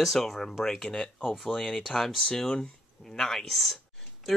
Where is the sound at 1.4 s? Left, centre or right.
Centre.